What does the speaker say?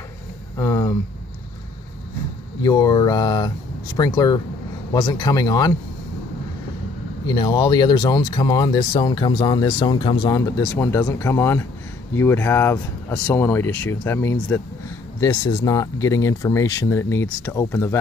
your sprinkler wasn't coming on, you know, all the other zones come on, this zone comes on, this zone comes on, but this one doesn't come on, you would have a solenoid issue. That means that this is not getting information that it needs to open the valve.